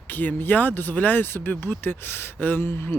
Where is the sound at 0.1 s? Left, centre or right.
Left.